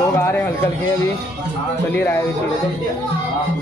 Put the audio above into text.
लोग आ रहे हैं हल्के हल्के, अभी चल ही रहा है अभी सीन तो।